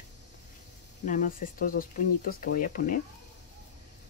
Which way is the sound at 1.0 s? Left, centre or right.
Left.